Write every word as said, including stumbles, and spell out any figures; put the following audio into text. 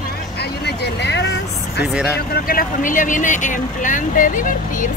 Hay unas hieleras. así Sí, mira. Que yo creo que la familia viene en plan de divertirse.